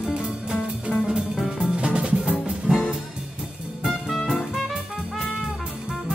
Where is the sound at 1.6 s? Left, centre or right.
Right.